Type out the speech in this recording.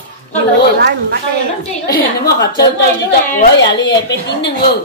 Nếu mà họ chơi tôi gì cho của nhà đi bên tính năng luôn.